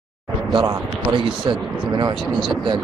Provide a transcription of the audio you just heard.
درعا، طريق السد، 28/6.